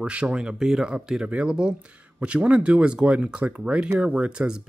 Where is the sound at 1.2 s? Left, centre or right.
Right.